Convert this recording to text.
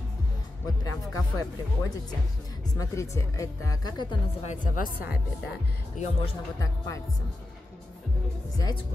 Вот прям в кафе приходите. Смотрите, это, как это называется, васаби, да? Ее можно вот так пальцем взять.